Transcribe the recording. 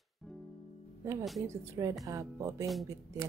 Now we're going to thread our bobbin with the